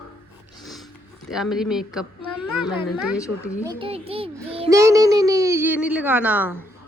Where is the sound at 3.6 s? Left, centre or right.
Centre.